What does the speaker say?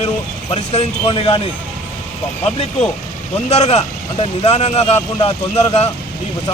మీరు పరిష్కరించుకోండి. కానీ పబ్లిక్ తొందరగా, అంటే నిదానంగా కాకుండా తొందరగా ఈ.